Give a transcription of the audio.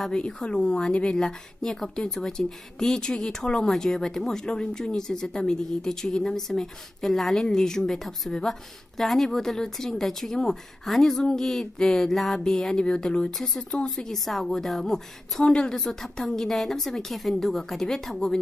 སྦེ་གཡུས་ཁ་ལུ་འོང་ཨ་ནི་སྦེ་ལཱ་གནས་སྐབས་སྟོན་ཚུགས་པ་ཅིན་དེ་ཁྱོད་ཀྱིས་འཕྲོ་བརླག་མ་འགྱོ་བས་ཏེ་སྨོ། སློབ་རིམ་12ཚུན་ཚོད་བལྟ་མི་འདི་གིས་ཏེ་ཁྱོད་ཀྱིས་གནམ་མེད་ས་མེད་ཏེ་ལག་ལེན་ལེགས་ཤོམ་སྦེ་འཐབ་ཚུགས་པས་པ། ད་ཨ་ནི་འབདཝ་ད་ལུ་ཚེ་རིང་ད་ཁྱོད་ཀྱིས་སྨོ་ཨ་ནི་བཟུམ་གྱི་ཏེ་ལཱ་འབད་ཨ་ནི་འབདཝ་ད་ལུ་ཚོད་བསྲེ་བཙོང་ས་གི་ས་གོ་དང་སྨོ་ཚོང་འབྲེལ་འདི་ཚུ་འཐབ་ཐངས་ཀྱི་ནང་ཡང་གནམ་མེད་ས་མེད་ཁེ་ཕན་འདུག་ག། ག་དེ་སྦེ་འཐབ་དགོཔ་ཨིན་ན།